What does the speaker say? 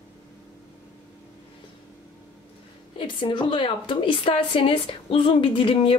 Hepsini rulo yaptım. İsterseniz uzun bir dilim